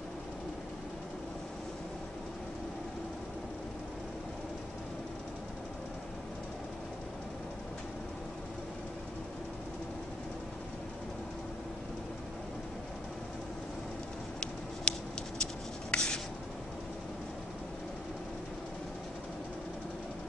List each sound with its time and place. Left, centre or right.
14.9 s patter: left
15.9 s writing: centre